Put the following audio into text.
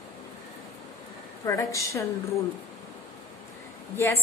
Production rule. S.